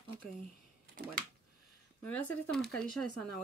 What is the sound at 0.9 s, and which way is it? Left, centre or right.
Speech, right.